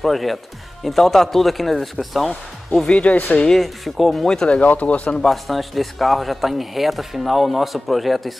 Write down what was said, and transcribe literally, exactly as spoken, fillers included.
Projeto. Então tá tudo aqui na descrição. O vídeo é isso aí, ficou muito legal, tô gostando bastante desse carro, já tá em reta final o nosso projeto.